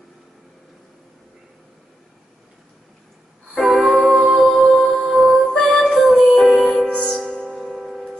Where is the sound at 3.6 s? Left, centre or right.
Centre.